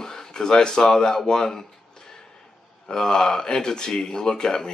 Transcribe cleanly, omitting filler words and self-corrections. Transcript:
Because I saw that one entity look at me.